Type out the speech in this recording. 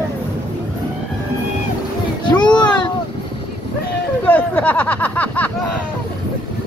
Jules!